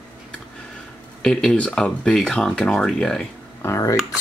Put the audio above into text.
It is a big honking RDA. All right,